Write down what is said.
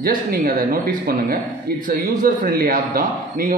Just நீங்கள் அதை notice பண்ணுங்கள். It's a user friendly app தான். நீங்கள்.